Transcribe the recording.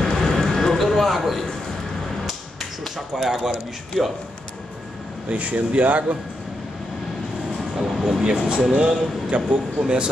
Jogando água aí. Deixa eu chacoalhar agora, bicho, aqui, ó. Tá enchendo de água. Tá lá a bombinha funcionando. Daqui a pouco começa.